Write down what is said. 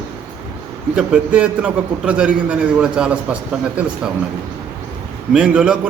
ఇంకా పెద్ద ఎత్తున ఒక కుట్ర జరిగిందనేది కూడా చాలా స్పష్టంగా తెలుస్తూ ఉన్నది. మేము గెలవకుండా.